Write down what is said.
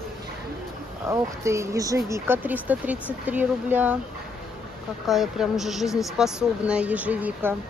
Ух ты, ежевика 333 рубля. Какая прям уже жизнеспособная ежевика.